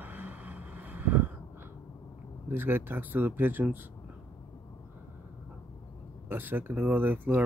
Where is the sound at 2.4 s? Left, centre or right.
Right.